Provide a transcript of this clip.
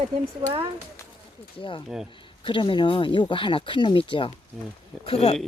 댐스와 그죠? 예. 그러면은 요거 하나 큰 놈 있죠? 예. 그거.